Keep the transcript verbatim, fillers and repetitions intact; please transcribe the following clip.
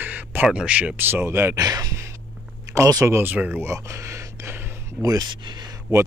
partnership. So that also goes very well with what